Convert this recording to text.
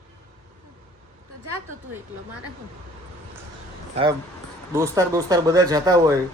તો જા તો તું એકલો, મારે શું? આ દોસ્તાર દોસ્તાર બધા જતા હોય.